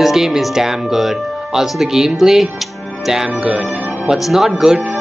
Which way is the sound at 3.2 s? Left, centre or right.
Right.